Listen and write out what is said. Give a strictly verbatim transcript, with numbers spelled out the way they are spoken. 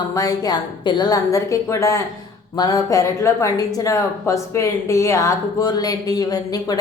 అమ్మాయికి, పిల్లలందరికీ కూడా మన పెరట్లో పండించిన పసుపు ఏంటి, ఆకుకూరలు ఏంటి, ఇవన్నీ కూడా.